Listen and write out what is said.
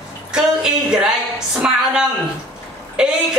គឺ y ស្មើនឹង y។